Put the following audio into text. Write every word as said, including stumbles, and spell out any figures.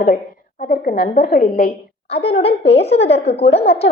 அதற்கு நண்பர்கள் இல்லை. அதனுடன் பேசுவதற்கு கூட மற்ற.